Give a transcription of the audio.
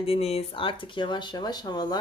Geldiniz. Artık yavaş yavaş havalar.